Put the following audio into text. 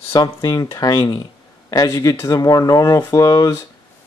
Something tiny. As you get to the more normal flows,